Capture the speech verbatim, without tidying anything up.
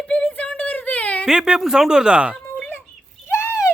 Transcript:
Sound வருது. Beep பீப்னு sound வருதா? ஆமா, உள்ள.